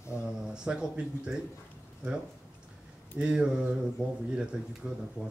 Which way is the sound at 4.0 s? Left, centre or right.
Left.